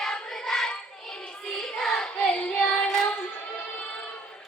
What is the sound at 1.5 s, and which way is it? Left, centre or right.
Child singing, centre.